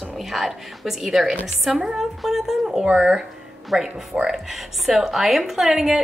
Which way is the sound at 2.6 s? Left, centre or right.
Centre.